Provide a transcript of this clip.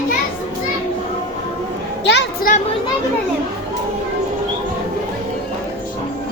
Gel zıpla. Gel tramboline gidelim.